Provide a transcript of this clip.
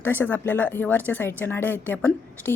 तशाच आपल्याला हे वरच्या साईडच्या नाड्या आहेत ते आपण स्टिच.